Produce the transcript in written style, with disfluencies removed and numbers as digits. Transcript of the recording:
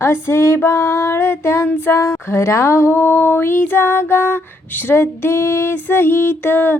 असे बाळ त्यांचा. खरा होई जागा श्रद्धेसहित.